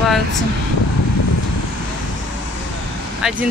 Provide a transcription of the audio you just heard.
Один.